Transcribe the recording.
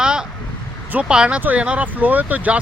जो पाण्याचा येणारा फ्लो आहे तो जास्त.